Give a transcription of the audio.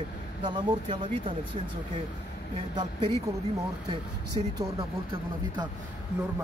Dalla morte alla vita, nel senso che dal pericolo di morte si ritorna a volte ad una vita normale.